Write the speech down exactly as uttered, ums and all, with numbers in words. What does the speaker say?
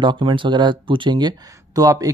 Documents वगैरह पूछेंगे, तो आप एक।